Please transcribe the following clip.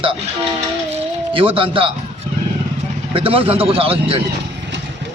యువత అంతా, పెద్ద మనుషులంతా కొంచెం ఆలోచించండి.